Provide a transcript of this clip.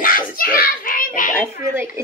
And I feel like